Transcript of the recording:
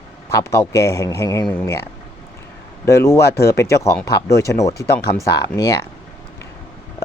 ผับเก่าแก่แห่งหนึ่งเนี่ย โดยรู้ว่าเธอเป็นเจ้าของผับโดยโฉนดที่ต้องคำสาปเนี่ย